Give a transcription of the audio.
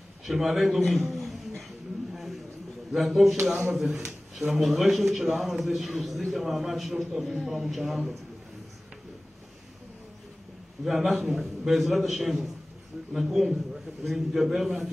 של מעלה אדומים. זה הטוב של העם הזה, של המורשת של העם הזה שהחזיקה מעמד 3,700 שנה. ואנחנו, בעזרת השם, נקום ונתגבר.